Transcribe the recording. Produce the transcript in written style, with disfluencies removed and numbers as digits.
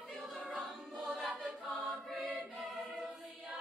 Feel the rumble that the concrete makes.